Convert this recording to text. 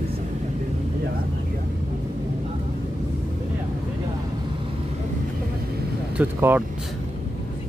Food court.